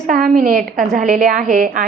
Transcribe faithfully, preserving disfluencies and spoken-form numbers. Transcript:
सहा मिनिट झालेले आहे.